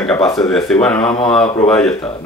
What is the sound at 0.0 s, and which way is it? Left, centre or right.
Speech, centre.